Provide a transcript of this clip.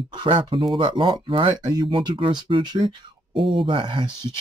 crap and all that lot, right? And you want to grow spiritually, all that has to